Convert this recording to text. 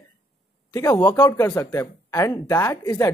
ठीक है, वर्कआउट कर सकते हैं। And that is the.